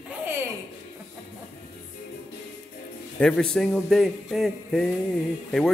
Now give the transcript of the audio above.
Hey! Every single day. Hey, hey. Hey, where?